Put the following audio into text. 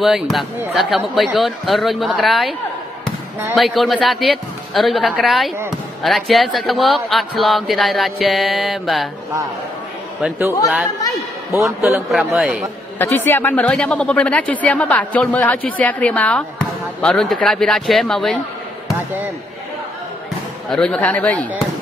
វិញបាទស្អាតខាងមុខ3កូនរុញមួយមកក្រោយ3កូនមកសាទៀតរុញមកខាងក្រោយរ៉ាជែមស្អាតខាងមុខអត់ឆ្លងទៀតហើយរ៉ាជែមបាទបន្ទុកឡើង4-8តែជួយ share បាន100នាក់មកបងប្អូនប្រិយមិត្តណាជួយ share មកបាទចូលមើលហើយជួយ share គ្នាមកបាទរុញទៅក្រោយពីរ៉ាជែមមកវិញ រ៉ាជែម រុញមកខាងនេះវិញ។